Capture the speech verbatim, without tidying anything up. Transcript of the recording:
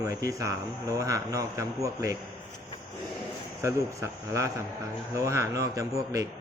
น่วยที่สามโลหะนอกจำพวกเหล็ก สรุปสาระสำคัญ โลหะนอกจำพวกเหล็ก